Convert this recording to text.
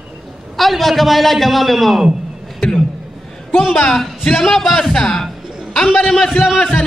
Ali ba kaba ila jama mɛn ma o. Ko n ba silama b'a sa, an balima silama sa.